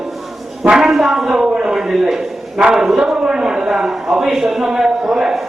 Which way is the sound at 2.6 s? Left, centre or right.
Centre.